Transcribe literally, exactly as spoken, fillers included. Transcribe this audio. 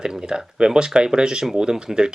드립니다. 멤버십 가입을 해주신 모든 분들.